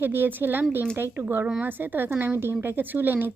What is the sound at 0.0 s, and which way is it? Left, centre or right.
A woman's voice, right.